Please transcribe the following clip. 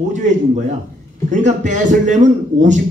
보조해 준 거야. 그러니까 뺏으려면 50.